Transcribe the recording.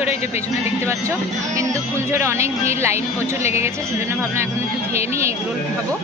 এই যে পেছনে দেখতে পাচ্ছ, কিন্তু ফুলঝোড়ে অনেক ভিড়, লাইন প্রচুর লেগে গেছে, সেজন্য ভাবলাম এখন একটু খেয়ে নিই, এগরোল খাবো।